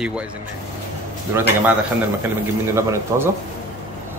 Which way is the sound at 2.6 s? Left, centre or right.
Centre.